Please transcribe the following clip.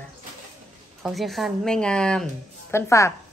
ของเชียงคานแม่งาม เพิ่นฝาก